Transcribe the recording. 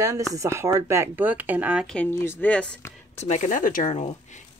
This is a hardback book, and I can use this to make another journal.